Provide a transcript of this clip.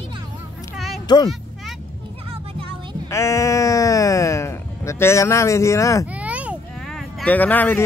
จุน เออเจอกันหน้าเวทีนะ เจอกันหน้าเวที